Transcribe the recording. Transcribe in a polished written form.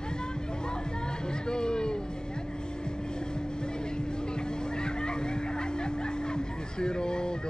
Let's go. You see it all go.